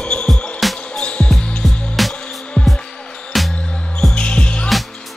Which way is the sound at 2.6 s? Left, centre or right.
Left.